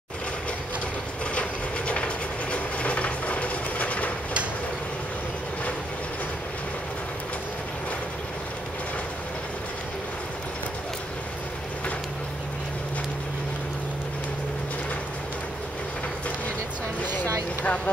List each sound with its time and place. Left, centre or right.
1.3 s a sound: left
2.5 s train: left
17.0 s vehicle: left